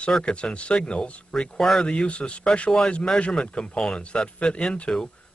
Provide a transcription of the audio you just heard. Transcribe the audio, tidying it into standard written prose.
Circuits and signals require the use of specialized measurement components that fit into